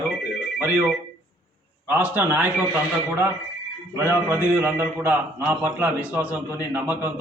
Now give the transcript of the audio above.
మరియు రాష్ట్ర నాయకత్వం అంతా కూడా, ప్రజాప్రతినిధులందరూ కూడా నా పట్ల విశ్వాసంతో, నమ్మకంతో.